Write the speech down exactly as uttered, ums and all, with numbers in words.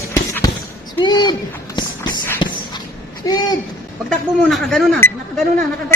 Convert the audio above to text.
Speed! Speed! Pagtakbo mo, nakagano na, nakagano na, nakagano.